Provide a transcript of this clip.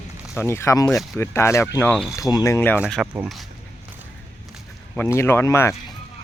ตอนนี้ค่ำมืดปืดตาแล้วพี่น้องทุ่มหนึ่งแล้วนะครับผม วันนี้ร้อนมาก